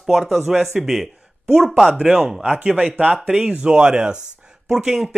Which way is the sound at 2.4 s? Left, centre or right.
Right.